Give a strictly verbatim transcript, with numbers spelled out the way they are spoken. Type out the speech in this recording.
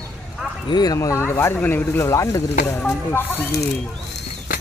ஏய், நம்ம இந்த வாரிசு பண்ண வீட்டுக்குள்ளே விளாண்டுக்கு இருக்கிற ரெண்டு.